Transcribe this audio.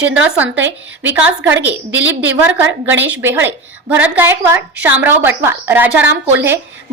Rajendra संते, Vikas घडगे, Dilip देवरकर, Ganesh बेहळे, Bharat Gaikwad, Shamrao Batwal, Rajaram Kolhe.